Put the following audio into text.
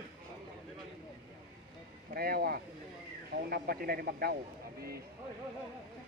Pareho, ah. Kauna pa sila ini magdaug.